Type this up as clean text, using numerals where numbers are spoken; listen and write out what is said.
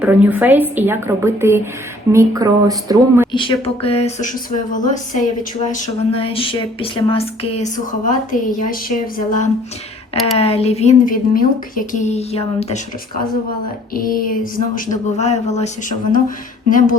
Про New Face і як робити мікроструми. І ще поки сушу своє волосся, я відчуваю, що воно ще після маски суховате. І я ще взяла leave-in від Milk, який я вам теж розказувала, і знову ж добиваю волосся, щоб воно не було.